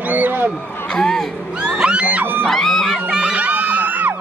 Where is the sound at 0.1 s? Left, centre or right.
Right.